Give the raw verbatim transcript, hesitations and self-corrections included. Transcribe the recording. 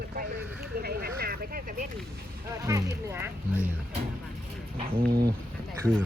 ไปที่ให้หันหน้าไปทางตะเวนเออทางทิศเหนือ นี่ โอ้คือ